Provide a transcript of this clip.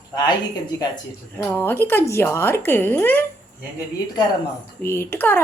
ராகி கஞ்சி காய்ச்சிட்டு இருக்கேன். ராகி கஞ்சி யாருக்கு? எங்க வீட்டுக்காரம்மாவுக்கு. வீட்டுக்கார.